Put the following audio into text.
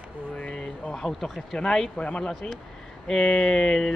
Pues os autogestionáis, por llamarlo así.